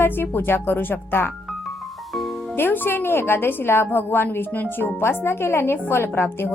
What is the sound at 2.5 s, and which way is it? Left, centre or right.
A woman's voice, left.